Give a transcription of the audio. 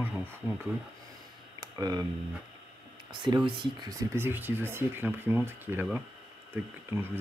Je m'en fous un peu. C'est là aussi que c'est le PC que j'utilise aussi avec l'imprimante qui est là-bas, dont je vous